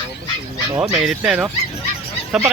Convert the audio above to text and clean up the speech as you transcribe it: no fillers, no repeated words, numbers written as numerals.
Oo, mainit na, no? Saan ba?